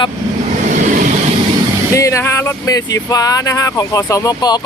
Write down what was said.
นี่นะฮะรถเมล์สีฟ้านะฮะของขสมก.